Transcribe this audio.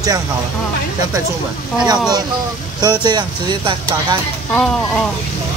这样好了，这样带出门，要喝喝这样直接带打开。哦哦。